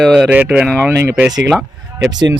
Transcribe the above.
Rate வேணும்னாலும் நீங்கள் பேசிக்கலாம். எஃப்சி.